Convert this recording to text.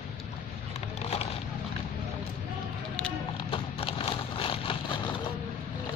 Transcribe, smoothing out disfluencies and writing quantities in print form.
(no speech)